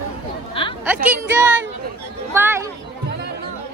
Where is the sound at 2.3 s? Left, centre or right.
Centre.